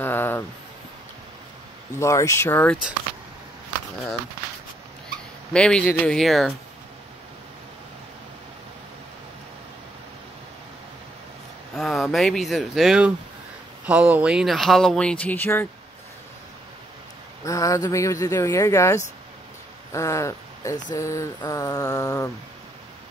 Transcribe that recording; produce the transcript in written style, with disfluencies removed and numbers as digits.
Large shirt. Maybe to do here. Maybe to do Halloween, a Halloween t-shirt. To be able to do here, guys. It's in,